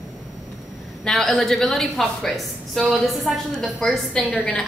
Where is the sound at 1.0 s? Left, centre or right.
Centre.